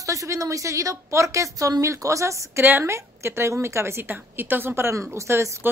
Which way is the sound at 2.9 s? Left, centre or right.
Right.